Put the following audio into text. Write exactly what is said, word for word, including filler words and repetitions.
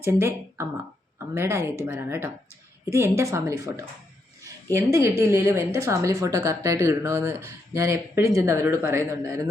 അച്ഛന്റെ അമ്മ, അമ്മയുടെ അനിയത്തിമാരാണ് കേട്ടോ. ഇത് എന്റെ ഫാമിലി ഫോട്ടോ. എന്ത് കിട്ടിയില്ലെങ്കിലും എന്റെ ഫാമിലി ഫോട്ടോ കറക്റ്റായിട്ട് കിട്ടണമെന്ന് ഞാൻ എപ്പോഴും ചെന്ന് അവരോട് പറയുന്നുണ്ടായിരുന്നു.